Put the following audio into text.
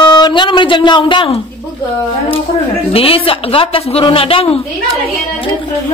Nga naman diyang naong dang. Di sa gatas guro na dang.